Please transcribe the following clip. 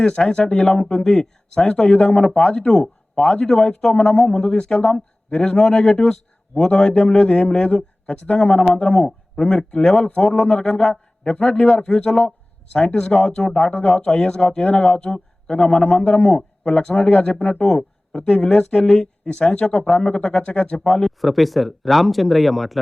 Science అంటే ఇలా ఉంటుంది, సైన్స్తో ఈ విధంగా మనం పాజిటివ్ వైబ్స్తో మనము ముందుకు తీసుకెళ్దాం. There is no negatives, భూత వైద్యం లేదు, ఏం లేదు. ఖచ్చితంగా మనం అందరము ఇప్పుడు మీరు లెవెల్ 4లో ఉన్నారు కనుక డెఫినెట్లీ వారి ఫ్యూచర్లో సైంటిస్ట్ కావచ్చు, డాక్టర్ కావచ్చు, ఐఏఎస్ కావచ్చు, ఏదైనా కావచ్చు. కనుక మనమందరము ఇప్పుడు లక్ష్మణరెడ్డి గారు చెప్పినట్టు ప్రతి విలేజ్కి వెళ్ళి ఈ సైన్స్ యొక్క ప్రాముఖ్యత ఖచ్చితంగా చెప్పాలి. ప్రొఫెసర్ రామచంద్రయ్య.